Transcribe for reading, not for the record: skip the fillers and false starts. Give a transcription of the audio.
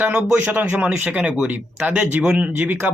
98% মানুষ সেখানে গরিব, তাদের জীবন জীবিকা।